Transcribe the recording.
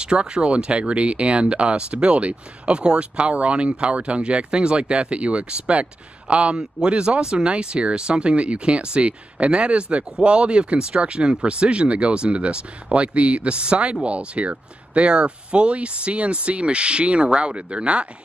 Structural integrity and stability. Of course, power awning, power tongue jack, things like that that you expect. What is also nice here is something that you can't see, and that is the quality of construction and precision that goes into this. Like the sidewalls here, they are fully CNC machine routed. They're not